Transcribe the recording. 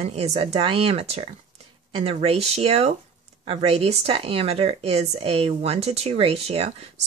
Is a diameter, and the ratio of radius to diameter is a 1 to 2 ratio.